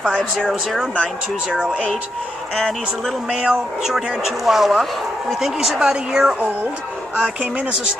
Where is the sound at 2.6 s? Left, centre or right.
Centre.